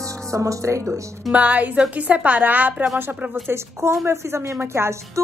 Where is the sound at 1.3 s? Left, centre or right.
Right.